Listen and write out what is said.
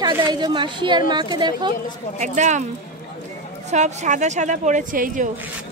সাদা, এই যে মাসি আর মাকে দেখো, একদম সব সাদা সাদা পড়েছে। এই যে।